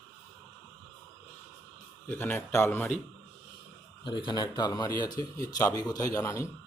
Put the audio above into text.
এখানে একটা আলমারি আর এখানে একটা আলমারি আছে, এর চাবি কোথায় জানা নেই।